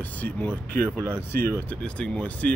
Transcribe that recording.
More careful and serious. Take this thing more serious.